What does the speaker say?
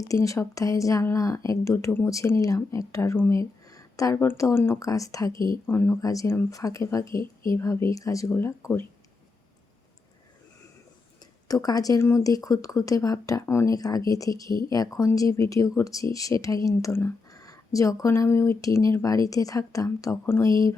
3 সপ্তাহে জানলা এক দুটো মুছে নিলাম একটা রুমের। তারপর তো অন্য কাজ থাকেই, অন্য কাজের ফাঁকে ফাঁকে এইভাবেই কাজগুলো করি। তো কাজের মধ্যে খুঁতখুঁতে ভাবটা অনেক আগে থেকেই, এখন যে ভিডিও করছি সেটা কিন্তু না। যখন আমি ওই টিনের বাড়িতে থাকতাম তখনও এই।